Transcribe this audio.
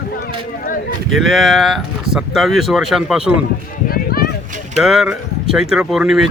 गेल्या 27 वर्षांपासून दर चैत्र पौर्णिमेच्या.